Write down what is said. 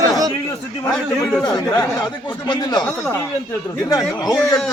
ಟಿವಿಗೆ ಸುದ್ದಿ ಮಾಡಿ. ಇಲ್ಲ, ಅದಕ್ಕೋಸ್ಕರ ಬಂದಿಲ್ಲ. ಟಿವಿ ಅಂತ ಹೇಳ್ತಾರೆ. ಇಲ್ಲ, ಅವ್ರಿಗೆ.